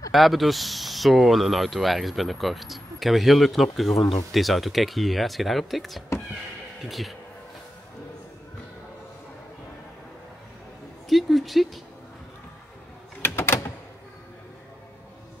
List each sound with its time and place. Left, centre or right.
0.1 s speech: centre
11.1 s speech: centre
13.2 s a sound: left